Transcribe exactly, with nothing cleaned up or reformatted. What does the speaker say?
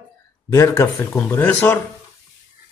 بيركب في ال compressor.